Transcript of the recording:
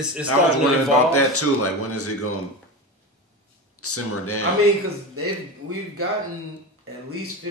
I was wondering about that too. Like, when is it going to simmer down? I mean, because we've gotten at least